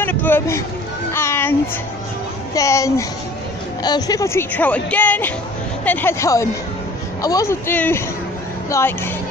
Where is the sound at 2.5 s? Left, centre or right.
Centre.